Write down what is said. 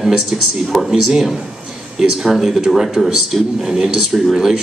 Mystic Seaport Museum. He is currently the Director of Student and Industry Relations.